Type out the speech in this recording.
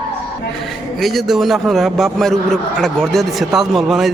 এই যে দেখুন আপনারা, বাপ মায়ের উপরে একটা ঘর দিয়ে দিচ্ছে, তাজমহল বানাই।